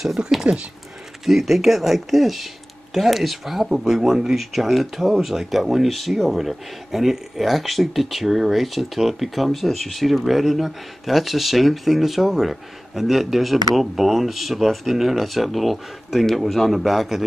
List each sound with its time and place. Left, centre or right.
0.4 s speech: centre
1.2 s speech: centre